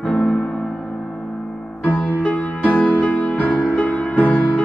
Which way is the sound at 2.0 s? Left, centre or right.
Left.